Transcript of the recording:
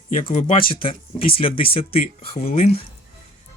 Як ви бачите, після 10 хвилин.